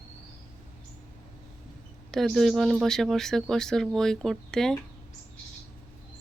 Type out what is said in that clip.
তো দুই বোন বসে পড়ছে কচুর বই করতে।